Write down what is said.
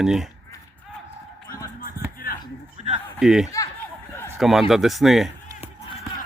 І команда Десни.